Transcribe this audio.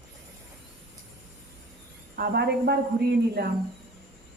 আবার একবার ঘুরিয়ে নিলাম।